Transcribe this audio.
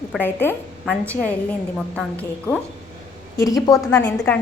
ఇప్పుడైతే మంచిగా వెళ్ళింది మొత్తం కేకు. ఇరిగిపోతుందని ఎందుకంటే.